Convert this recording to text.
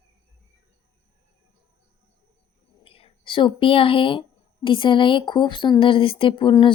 सोपी आहे, दिसायलाही खूप सुंदर दिसते पूर्ण.